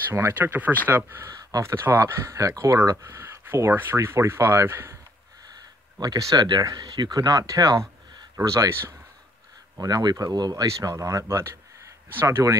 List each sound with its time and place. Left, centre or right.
0.1 s speech: right
1.2 s speech: right
5.9 s speech: right
9.8 s speech: right